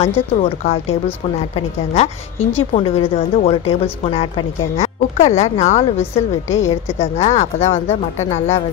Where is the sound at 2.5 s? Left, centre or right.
Left.